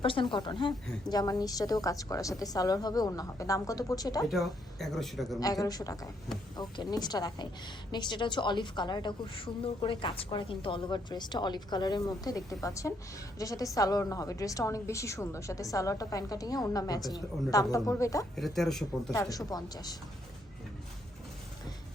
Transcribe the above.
Percent cotton, হ্যাঁ। জামার নিচটাতেও কাজ করার সাথে সালোয়ার হবে, ওড়না হবে। দাম কত পড়ছে এটা? এটা 1100 টাকার মধ্যে। 1100 টাকায়। ওকে, নেক্সটটা দেখাই। নেক্সট এটা হচ্ছে অলিভ কালার। এটা খুব সুন্দর করে কাজ করা কিন্তু অল ওভার ড্রেসটা অলিভ কালারের মধ্যে দেখতে পাচ্ছেন। এটার সাথে সালোয়ার না হবে। ড্রেসটা অনেক বেশি সুন্দর, সাথে সালোয়ারটা প্যান্ট কাটিং এ, ওড়না ম্যাচিং এ। দামটা ওড়নাটা গরম। পড়বে এটা এটা 1350 টাকা। 1350।